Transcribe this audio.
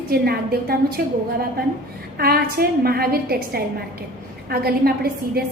જે નાગદેવતાનું છે, ગોગા બાપાનું. આ છે મહાવીર ટેક્સટાઇલ માર્કેટ. આ ગલીમાં આપણે સીધે.